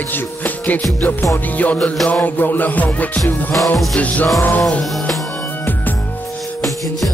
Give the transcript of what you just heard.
You came to the party all alone, rolling home with two hoes is on. We can.